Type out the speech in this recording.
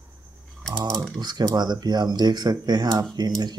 और उसके बाद अभी आप देख सकते हैं आपकी इमेज।